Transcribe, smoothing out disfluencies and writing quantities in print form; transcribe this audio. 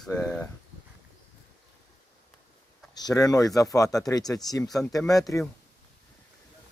Шириною захвата 37 см.